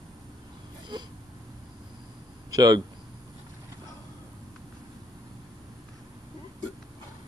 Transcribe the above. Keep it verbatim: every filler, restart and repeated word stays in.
Chug.